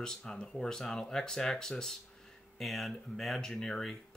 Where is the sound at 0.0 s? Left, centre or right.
Centre.